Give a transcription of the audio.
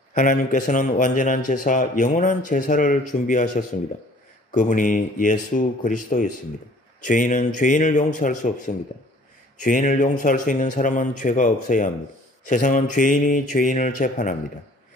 하나님께서는 완전한 제사, 영원한 제사를 준비하셨습니다. 그분이 예수 그리스도였습니다. 죄인은 죄인을 용서할 수 없습니다. 죄인을 용서할 수 있는 사람은 죄가 없어야 합니다. 세상은 죄인이 죄인을 재판합니다.